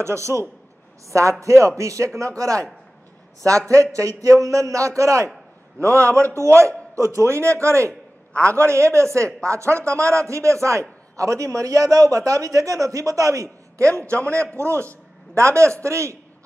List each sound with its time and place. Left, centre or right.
0.0 s a man's voice: right
8.3 s a man's voice: centre
8.5 s a man's voice: right